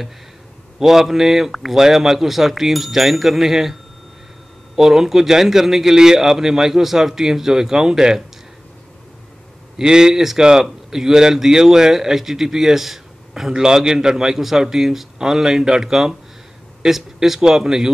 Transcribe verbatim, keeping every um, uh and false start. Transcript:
वो आपने via Microsoft teams join करने हैं और उनको ज्वाइन करने के लिए आपने माइक्रोसॉफ्ट टीम्स जो अकाउंट है, ये इसका U R L दिया हुआ है H T T P S log in dot Microsoft Teams online dot com। इस इसको आपने यूज़।